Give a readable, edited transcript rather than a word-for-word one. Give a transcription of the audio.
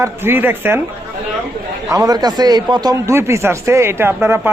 3 দেখছেন, আমাদের কাছে এই প্রথম 2 পিস আসছে। এটা আপনারা।